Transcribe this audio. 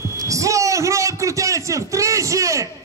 Слава героям крутянців! Тричі!